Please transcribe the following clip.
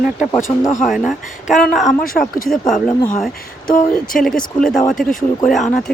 একটা পছন্দ হয় না, কেননা আমার সব কিছুতে প্রবলেম হয়। তো ছেলেকে স্কুলে দেওয়া থেকে শুরু করে আনা থেকে।